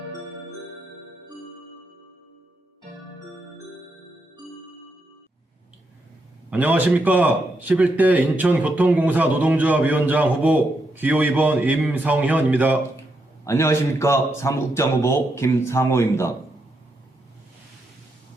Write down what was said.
안녕하십니까. 11대 인천교통공사 노동조합 위원장 후보 기호 2번 임성현입니다. 안녕하십니까. 사무국장 후보 김상호입니다.